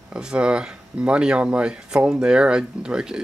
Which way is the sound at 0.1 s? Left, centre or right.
Centre.